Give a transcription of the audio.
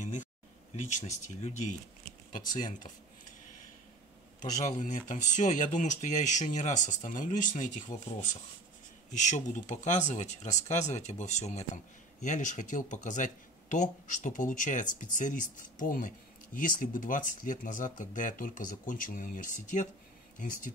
Иных личностей, людей, пациентов. Пожалуй, на этом все. Я думаю, что я еще не раз остановлюсь на этих вопросах. Еще буду показывать, рассказывать обо всем этом. Я лишь хотел показать то, что получает специалист в полной. Если бы 20 лет назад, когда я только закончил университет, институт,